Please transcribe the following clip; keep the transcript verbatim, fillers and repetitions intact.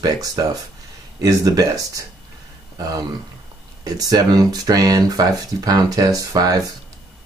Spec stuff is the best. Um, it's seven strand, five fifty pound test, five.